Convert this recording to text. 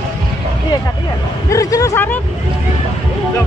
Iya kan iya. Terus terus harap.